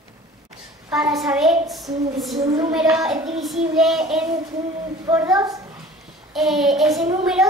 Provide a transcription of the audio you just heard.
Para saber si un número es divisible por 2, ese número.